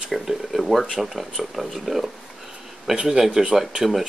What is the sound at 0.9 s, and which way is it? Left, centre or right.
A man's voice, centre.